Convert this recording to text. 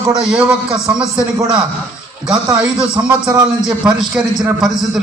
కూడా ఏ ఒక్క సమస్యని కూడా గత 5 సంవత్సరాల నుంచి పరిష్కరించిన పరిస్థితులు.